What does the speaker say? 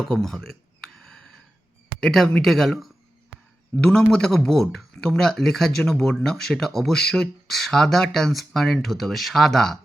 এরকম হবে। এটা মিটে গেল। 2 নম্বর দেখো বোর্ড, তোমরা লেখার জন্য বোর্ড নাও, সেটা অবশ্যই সাদা ট্রান্সপারেন্ট হতে হবে, সাদা।